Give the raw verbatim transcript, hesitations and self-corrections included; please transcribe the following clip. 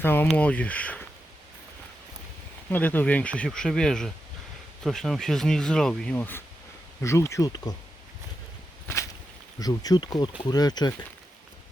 Cała młodzież. Ale to większe się przebierze. Coś tam się z nich zrobi. O, żółciutko. Żółciutko od kureczek.